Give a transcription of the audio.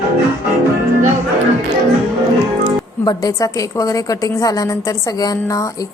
बड्डेचा केक वगैरे कटिंग झाल्यानंतर सगळ्यांना एक.